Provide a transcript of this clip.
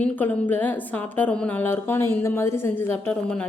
மீன் குழம்புல சாப்பிட்டா ரொம்ப நல்லாயிருக்கும். ஆனால் இந்த மாதிரி செஞ்சு சாப்பிட்டா ரொம்ப நல்லா.